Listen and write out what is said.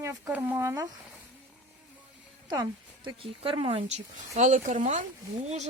В карманах. Там такий карманчик. Але карман дуже.